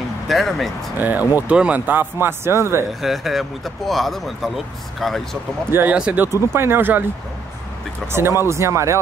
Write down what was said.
Internamente. É, o motor, mano, tá fumaceando, velho. É muita porrada, mano. Tá louco? Esse carro aí só toma pau. E aí acendeu tudo no painel já ali. Então, tem que trocar. Acendeu uma luzinha amarela.